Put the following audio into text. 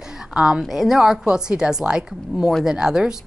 And there are quilts he does like more than others.